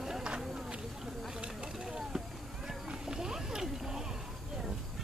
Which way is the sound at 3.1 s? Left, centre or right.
Centre.